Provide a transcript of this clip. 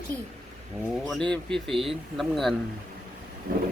โอ้อันนี้พี่สีน้ำเงิน